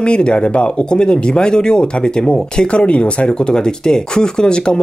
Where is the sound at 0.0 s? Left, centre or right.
Left.